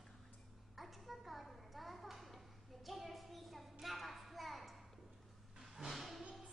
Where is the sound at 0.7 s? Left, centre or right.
Centre.